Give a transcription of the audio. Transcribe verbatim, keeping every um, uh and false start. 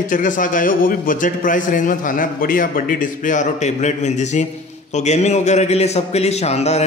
Feature के साथ आयो, वो भी budget price range में थाना बढ़िया बड़ी डिस्प्ले और टेबलेट मिल जैसी। तो गेमिंग वगैरह के लिए सबके लिए शानदार है।